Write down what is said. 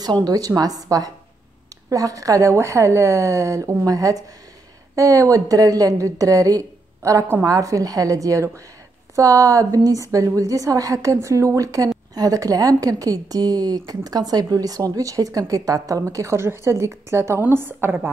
ساندويتش مع الصباح. في الحقيقة هذا هو حال الأمهات. ايوا الدراري اللي عنده الدراري راكم عارفين الحالة ديالو. فبالنسبه لولدي صراحة كان في الأول، كان هذاك العام كان كيدي، كنت كنصايب له les sandwichs حيت كان كيتعطل، ما كيخرجوا حتى ديك 3:30 4.